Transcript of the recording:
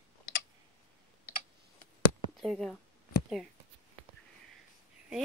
There you go. There.